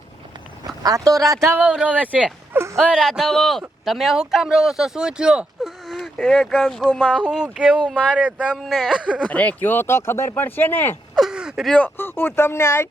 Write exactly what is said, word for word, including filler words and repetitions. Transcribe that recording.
આ તો રાધા વહુ રોવે છે. ઓય રાધા વહુ, તમે શું કામ રોવો છો? શું થયું? એ કંકુમાં, હું કેવું મારે તમને? અરે કયો તો ખબર પડશે ને. રહ્યો, હું તમને.